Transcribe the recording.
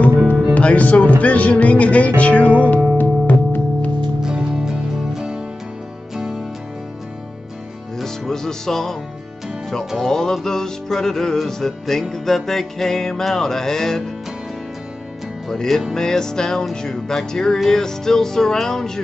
I so visioning hate you. This was a song to all of those predators that think that they came out ahead. But it may astound you, bacteria still surround you.